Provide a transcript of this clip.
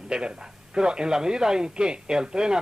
De verdad. Pero en la medida en que el tren